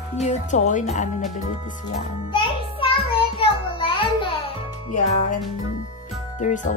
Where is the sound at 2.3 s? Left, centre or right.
Centre.